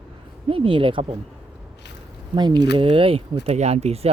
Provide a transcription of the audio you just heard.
ไม่มีเลยครับผม ไม่มีเลย อุทยานผีเสื้อ